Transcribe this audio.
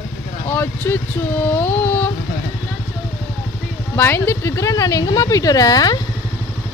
அச்சோ, பயந்துட்டு இருக்கிறேன் நான். எங்கம்மா போயிட்டு வரேன்?